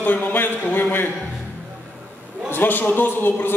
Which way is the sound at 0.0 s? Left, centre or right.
Left.